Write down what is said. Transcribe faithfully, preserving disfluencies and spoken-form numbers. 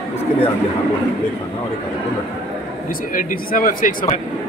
उसके लिए आज यहाँ पर ये खाना और एक कार्यक्रम रखा है। D C साहब, आपसे एक सवाल।